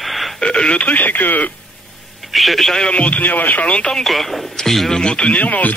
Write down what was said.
Le truc, c'est que j'arrive à me retenir vachement longtemps, quoi. Oui, j'arrive à me retenir, me